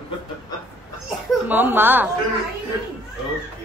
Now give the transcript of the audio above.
મમ્મા.